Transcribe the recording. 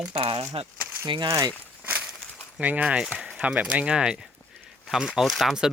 ป่านะครับ ง่ายๆ ง่ายๆทำแบบง่ายๆ ทำเอาตามสะ